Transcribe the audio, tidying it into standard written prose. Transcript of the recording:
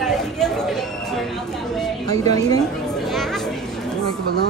Are you done eating? Yeah. You like the balloon?